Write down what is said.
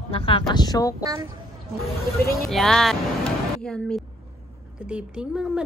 Nakakashock. Yan. Yan, good evening mga.